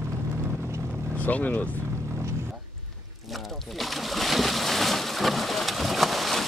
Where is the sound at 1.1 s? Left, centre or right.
Left.